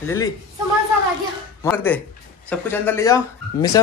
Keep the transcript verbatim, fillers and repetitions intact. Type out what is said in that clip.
ले ली, सामान सारा आ गया। मार दे सब कुछ अंदर ले जाओ। मिशन।